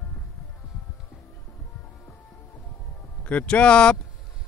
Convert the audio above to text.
Good job.